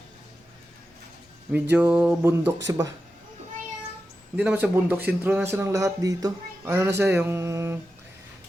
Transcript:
Medyo bundok siya ba? Hindi naman siya bundok, sentro na siya ng lahat dito. Ano na siya, yung